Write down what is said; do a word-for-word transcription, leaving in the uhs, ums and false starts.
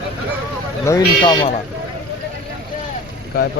नवीन कामाला काय.